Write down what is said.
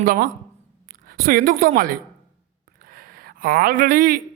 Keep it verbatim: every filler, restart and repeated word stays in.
తోముదామా? So ఎందుకు తోమాలి? Already.